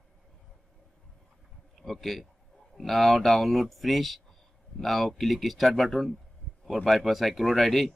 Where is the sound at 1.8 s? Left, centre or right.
Centre.